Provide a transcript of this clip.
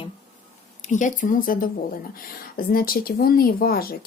Я цьому задоволена. Значить, вони важать.